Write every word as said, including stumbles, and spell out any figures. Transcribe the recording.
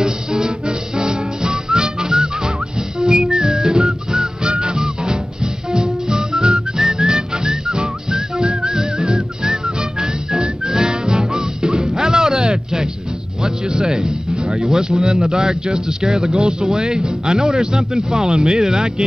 Hello there, Texas. What you say? Are you whistling in the dark just to scare the ghosts away? I know there's something following me that I can't.